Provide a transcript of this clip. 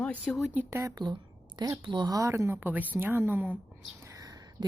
А сьогодні тепло, тепло, гарно, по-весняному.